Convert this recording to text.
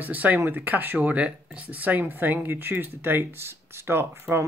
It's the same with the cash audit. It's the same thing. You choose the dates, start from.